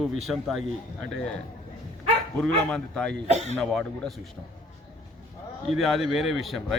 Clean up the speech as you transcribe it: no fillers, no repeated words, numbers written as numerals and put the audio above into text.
విషం తాగి, అంటే పురుగుల మంది తాగి ఉన్న వాడు కూడా చూసినాం. అది వేరే విషయం.